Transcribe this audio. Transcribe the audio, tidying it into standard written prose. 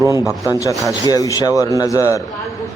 भक्तांच्या खाजगी आयुष्यावर नजर.